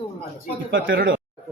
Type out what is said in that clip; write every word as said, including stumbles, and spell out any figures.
ಇಪ್ಪತ್ತೆರಡು.